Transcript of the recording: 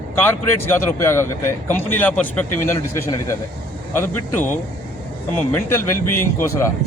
ಕಾರ್ಪೊರೇಟ್ಸ್ಗೆ ಯಾವ ಥರ ಉಪಯೋಗ ಆಗುತ್ತೆ, ಕಂಪ್ನಿ ಲಾ ಪರ್ಸ್ಪೆಕ್ಟಿವಿಂದಲೂ ಡಿಸ್ಕಷನ್ ನಡೀತಾ ಇದೆ. ಅದು ಬಿಟ್ಟು ನಮ್ಮ ಮೆಂಟಲ್ ವೆಲ್ ಬೀಯಿಂಗ್ಗೋಸ್ಕರ.